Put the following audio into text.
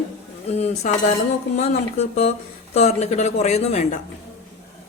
സാധാരണ നോക്കുമ്പോൾ നമുക്കിപ്പോൾ തോരനൊക്കെ ഇടൽ കുറയൊന്നും വേണ്ട.